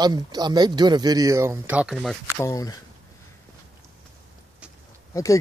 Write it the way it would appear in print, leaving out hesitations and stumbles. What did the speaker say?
I'm doing a video. I'm talking to my phone. Okay,